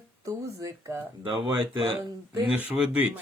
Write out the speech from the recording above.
Тузика. Давайте Валентин не швидить.